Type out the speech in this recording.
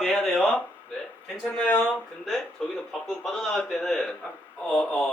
해야 돼요. 네. 괜찮나요? 근데 저기서 밖으로 빠져나갈 때는 아,